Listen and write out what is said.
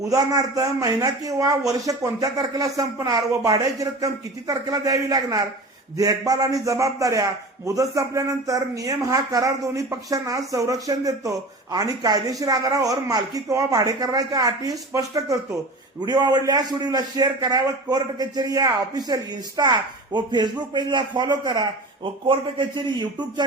उदाहरणार्थ, महिना किंवा वर्ष कोणत्या तारखेला संपणार व भाड्याची रक्कम किती तारखेला द्यावी लागणार. देखभाल आणि जबाबदाऱ्या. मुदत संपल्यानंतर नियम. हा करार दोन्ही पक्षांना संरक्षण देतो आणि कायदेशीर आधारावर मालकी किंवा भाडेकराच्या अटी स्पष्ट करतो. व्हिडिओ आवडल्यास व्हिडिओला शेअर करा व कोर्ट कचेरी या ऑफिशियल इन्स्टा व फेसबुक पेजला फॉलो करा व कोर्ट कचेरी युट्यूब.